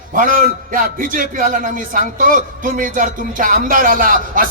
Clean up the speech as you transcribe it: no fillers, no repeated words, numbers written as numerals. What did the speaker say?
म्हणून या बीजेपी वाल्यांना मी सांगतो, तुम्ही जर तुमच्या आमदाराला.